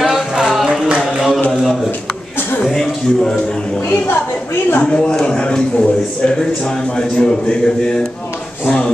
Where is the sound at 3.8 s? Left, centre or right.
Left.